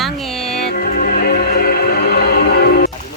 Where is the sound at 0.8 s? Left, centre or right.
Left.